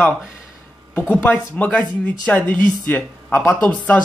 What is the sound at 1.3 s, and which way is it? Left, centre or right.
Speech, centre.